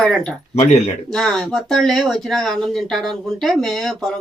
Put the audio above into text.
మళ్ళీ వెళ్ళాడు. వస్తాడులే వచ్చినాక అన్నం తింటాడు అనుకుంటే మేమే పొలం.